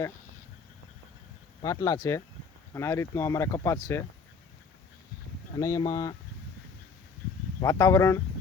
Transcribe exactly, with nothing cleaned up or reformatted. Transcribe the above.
પાટલા છે અને આ રીતનું અમારે કપાસ છે અને એમાં વાતાવરણ.